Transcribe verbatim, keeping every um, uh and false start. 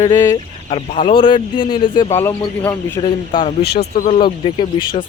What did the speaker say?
আর ভালো রেট দিয়ে নিলে যে ভালো মুরগি ফার্ম, বিষয়টা কিন্তু তা না। বিশ্বস্ততার লোক দেখে বিশ্বস্ত।